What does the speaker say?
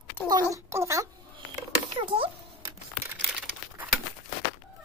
25. Okay.